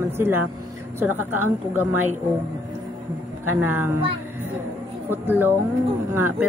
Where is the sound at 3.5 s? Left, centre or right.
Centre.